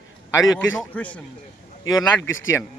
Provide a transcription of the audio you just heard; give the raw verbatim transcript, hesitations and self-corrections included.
Are you Chris? Not Christian. You are not Christian.